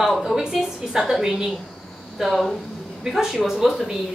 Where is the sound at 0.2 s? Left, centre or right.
Centre.